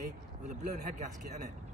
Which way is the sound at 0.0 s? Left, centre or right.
Right.